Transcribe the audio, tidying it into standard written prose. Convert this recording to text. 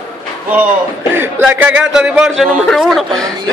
Oh. La cagata di Borgia numero 1.